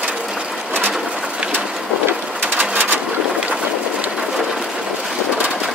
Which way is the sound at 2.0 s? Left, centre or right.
Right.